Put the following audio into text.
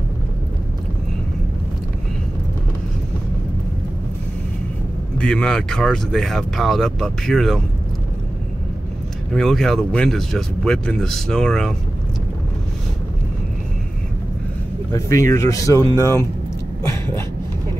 The amount of cars that they have piled up up here, though. I mean, look how the wind is just whipping the snow around. My fingers are so numb.